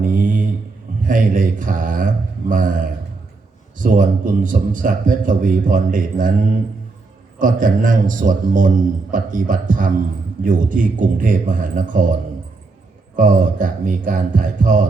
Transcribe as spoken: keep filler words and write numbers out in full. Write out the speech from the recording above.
นี้ให้เลขามา ส่วนคุณสมศักดิ์เพชรทวีพรเดชนั้น ก็จะนั่งสวดมนต์ปฏิบัติธรรมอยู่ที่กรุงเทพมหานคร ก็จะมีการถ่ายทอด